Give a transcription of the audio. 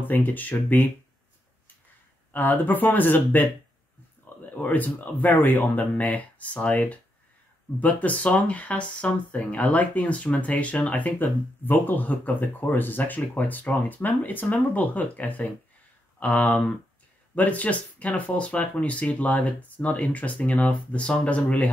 Think it should be. The performance is a bit, or it's very on the meh side, but the song has something. I like the instrumentation. I think the vocal hook of the chorus is actually quite strong. It's a memorable hook, I think. But it's just kind of falls flat when you see it live. It's not interesting enough. The song doesn't really